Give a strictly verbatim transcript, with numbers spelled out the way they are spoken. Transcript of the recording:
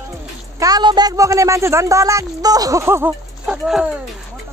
कालो ब्याग बोक्ने मान्छे झन् डरलाग्दो।